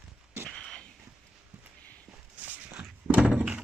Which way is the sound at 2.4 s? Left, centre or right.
Right.